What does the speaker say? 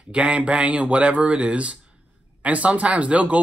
gang banging, whatever it is. And sometimes they'll go